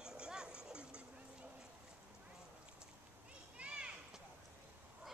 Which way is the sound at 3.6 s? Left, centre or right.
Right.